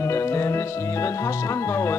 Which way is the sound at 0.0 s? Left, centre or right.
Left.